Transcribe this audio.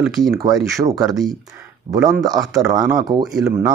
की इंक्वायरी शुरू कर दी। बुलंद अख्तर राना को इल्म न।